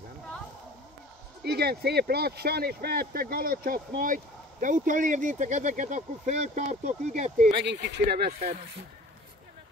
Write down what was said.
Igen, szép lassan, és mehettek galocsasz majd, de utolérnétek ezeket, akkor föltartok ügetét. Megint kicsire veszed.